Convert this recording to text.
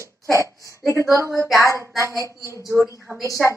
खैर, लेकिन दोनों में प्यार इतना है कि ये जोड़ी हमेशा।